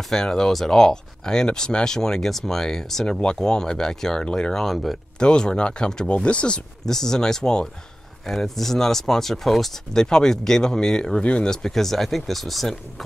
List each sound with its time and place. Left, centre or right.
0.1 s speech: centre
3.1 s speech: left
6.9 s speech: centre
9.9 s speech: centre
11.5 s speech: centre